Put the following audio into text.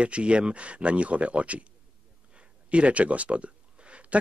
Dječijem na njihove oči. I reče Gospod: